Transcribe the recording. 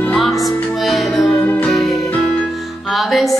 Más puedo que a veces.